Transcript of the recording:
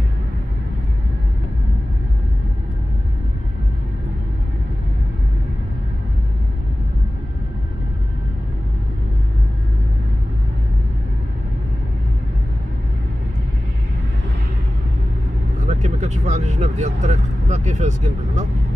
كما كتشوفوا على الجنب ديال الطريق باقي فازقين بالماء.